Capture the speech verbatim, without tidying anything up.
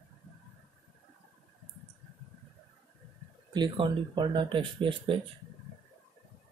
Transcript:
Click on default dot X P S page.